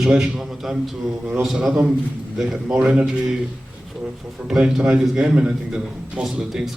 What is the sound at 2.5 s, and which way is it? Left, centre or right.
Speech, centre.